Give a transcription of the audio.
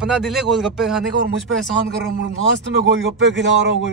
अपना दिल है गोलगप्पे खाने का और मुझ पे एहसान कर रहा हूँ, मस्त मैं गोलगप्पे खिला रहा हूँ।